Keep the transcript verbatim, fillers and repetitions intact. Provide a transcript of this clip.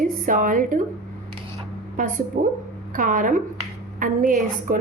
Salt, పసుపు, కారం అన్నీ వేసుకొని.